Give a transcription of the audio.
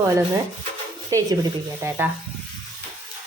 ഒന്ന് തേച്ച് പിടിപ്പിക്കട്ടെ കേട്ടാ.